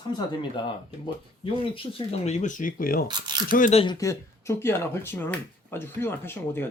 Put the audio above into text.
3, 4 됩니다. 뭐 66, 77 정도 입을 수 있고요. 저기에다 이렇게 조끼 하나 걸치면은 아주 훌륭한 패션 코디가.